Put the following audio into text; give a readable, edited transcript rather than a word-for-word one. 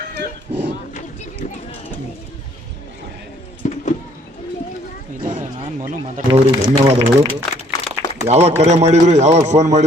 ಇದ್ದಾರೆ, ನಾನು ಮನು ಮಾತಾಡ್ತೀನಿ. ಅವರಿಗೆ ಧನ್ಯವಾದಗಳು. ಯಾವಾಗ ಕರೆ ಮಾಡಿದ್ರು, ಯಾವಾಗ ಫೋನ್ ಮಾಡಿದ್ರು.